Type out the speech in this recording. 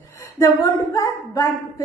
The World Bank.